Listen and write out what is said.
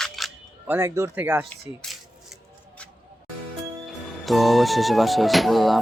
অনেক দূর থেকে আসছি। তো অবশেষে বাসায় এসে বললাম।